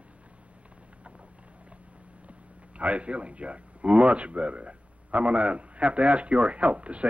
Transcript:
How are you feeling, Jack? Much better. I'm going to have to ask your help to save.